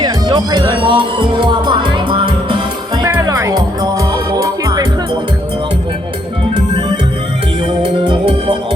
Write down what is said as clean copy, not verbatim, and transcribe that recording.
ยกให้เลย มองตัวไม่ ไม่อร่อย ผมกินไปครึ่ง อยู่ก็